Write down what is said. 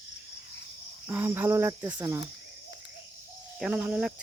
ভালো লাগতেছে না। কেন ভালো লাগছে?